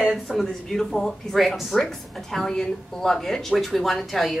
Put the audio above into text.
Some of these beautiful pieces of bricks, Italian luggage. Which we want to tell you.